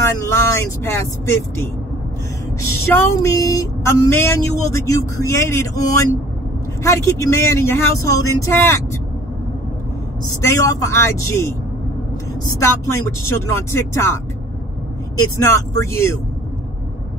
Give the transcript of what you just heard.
Lines past 50. Show me a manual that you've created on how to keep your man and your household intact. Stay off of IG. Stop playing with your children on TikTok. It's not for you.